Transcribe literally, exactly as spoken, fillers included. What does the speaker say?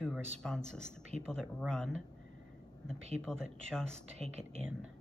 Responses, the people that run and the people that just take it in.